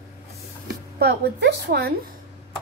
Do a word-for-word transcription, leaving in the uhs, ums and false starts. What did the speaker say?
But with this one,